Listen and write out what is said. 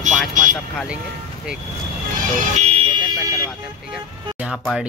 5-5 सब खा लेंगे, ठीक। तो लेते हैं, पैक करवाते हैं, ठीक है। यहाँ पार्टी।